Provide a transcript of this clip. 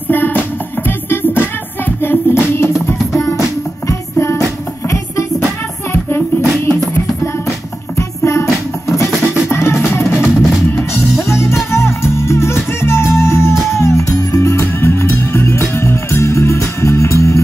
Esta es para hacerte feliz. Esta es para hacerte feliz. Esta es para hacerte feliz. ¡En la guitarra, Luchita!